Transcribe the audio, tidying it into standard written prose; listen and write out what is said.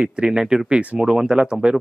390 rupees, 390.